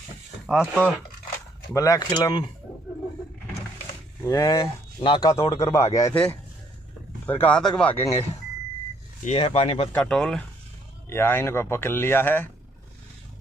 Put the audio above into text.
आज तो black film ये नाका तोड़कर भाग आए थे, फिर कहाँ तक भागेंगे। ये है पानीपत का टोल, यहाँ इनको पकड़ लिया है।